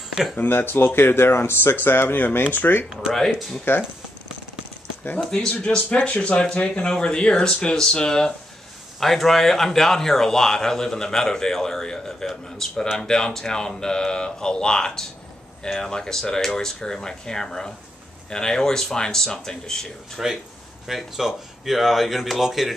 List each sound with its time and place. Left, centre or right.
0.1 s speech: centre
0.4 s speech: left
3.1 s speech: centre
5.2 s a man's voice: centre
5.5 s a man's voice: left
20.2 s speech: centre